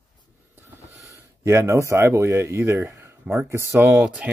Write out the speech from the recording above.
Yeah, no Thybulle yet either. Marc Gasol,